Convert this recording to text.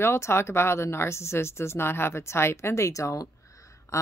We all talk about how the narcissist does not have a type, and they don't.